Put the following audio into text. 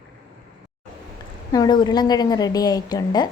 നമ്മുടെ ഉരുളൻകിഴങ്ങ് റെഡി ആയിട്ടുണ്ട്.